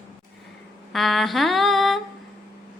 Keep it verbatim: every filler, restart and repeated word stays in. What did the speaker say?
ആഹാ.